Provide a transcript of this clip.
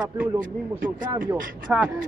Rapeo lo mismo, yo cambio. Ja.